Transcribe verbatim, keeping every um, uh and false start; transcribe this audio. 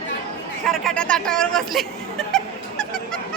खरकाटा ताटावर बसले.